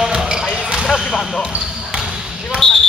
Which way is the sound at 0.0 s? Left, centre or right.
Centre.